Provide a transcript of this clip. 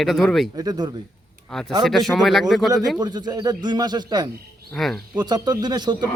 এটা ধরবেই। এটা ধরবেই। আচ্ছা, সেটা সময় লাগবে কতদিন? পরিচর্যা এটা 2 মাসের টাইম। হ্যাঁ। 75 দিনে 70।